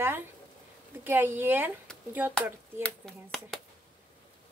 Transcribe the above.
Que ayer yo torteé, fíjense.